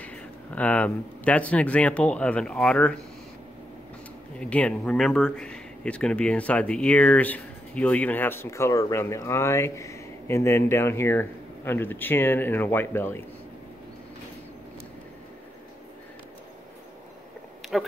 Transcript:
That's an example of an otter. Again, remember, it's going to be inside the ears. You'll even have some color around the eye, and then down here under the chin and in a white belly.